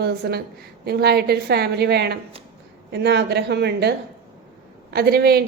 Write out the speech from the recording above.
Person നിങ്ങളായിട്ടൊരു family വേണം എന്ന ആഗ്രഹമുണ്ട്. അതിനു വേണ്ടി.